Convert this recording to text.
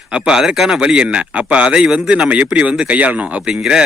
அப்ப அதற்கான வழி என்ன, அப்ப அதை வந்து நம்ம எப்படி வந்து கையாளணும் அப்படிங்கிற